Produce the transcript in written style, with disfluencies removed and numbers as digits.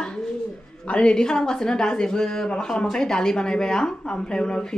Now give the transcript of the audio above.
आरो रेडि खालामगासिनो दा, जेबो माबा खालामाखै। दालि बानायबाय आं, ओमफ्राय उनाव।